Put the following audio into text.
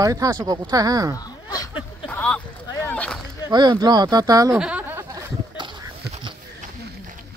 Ib thaj sab kom kuv thaij ha. Yog nplog tag tag lauj.